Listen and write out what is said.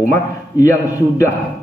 Rumah yang sudah.